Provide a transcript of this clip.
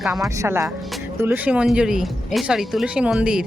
কামারশালা, তুলসী মঞ্জুরি, এই সরি তুলসী মন্দির।